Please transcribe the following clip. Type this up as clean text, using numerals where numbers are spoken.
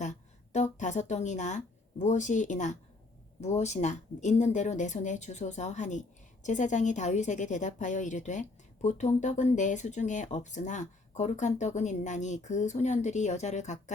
떡 5덩이나 무엇이나 있는 대로 내 손에 주소서 하니 제사장이 다윗에게 대답하여 이르되 보통 떡은 내 수중에 없으나 거룩한 떡은 있나니 그 소년들이 여자를 가까이.